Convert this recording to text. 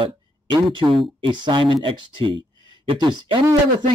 Into a Simon XT. If there's any other thing